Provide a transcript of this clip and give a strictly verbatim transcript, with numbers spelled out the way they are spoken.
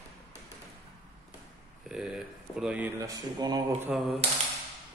E, burada yerləşir qonaq otağı.